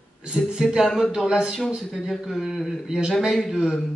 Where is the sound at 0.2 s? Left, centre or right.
Centre.